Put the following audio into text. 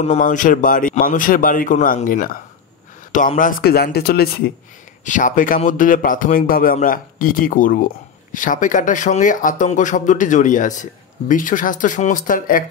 কোনো মানুষের বাড়ির কোনো আঙ্গিনা। তো আমরা আজকে জানতে চলেছি সাপে কামড় দিলে প্রাথমিকভাবে আমরা কি কি করব। সাপে কাটার সঙ্গে আতঙ্ক শব্দটি জড়িয়ে আছে। বিশ্ব স্বাস্থ্য সংস্থার এক